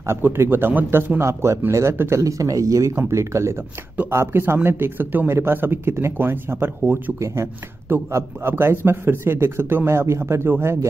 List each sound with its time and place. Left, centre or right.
0.0 s speech: right
8.1 s speech: right